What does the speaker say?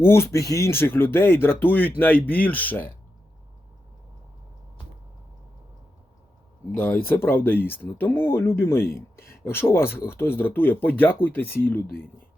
Успіхи інших людей дратують найбільше. Да, і це правда істина. Тому, любі мої, якщо вас хтось дратує, подякуйте цій людині.